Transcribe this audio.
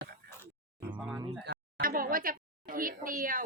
ประมาณนี้แหละ บอกว่าจะอาทิตย์เดียว